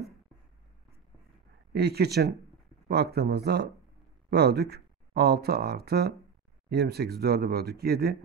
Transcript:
I2 için baktığımızda böldük. 6 artı 28 4'e böldük 7.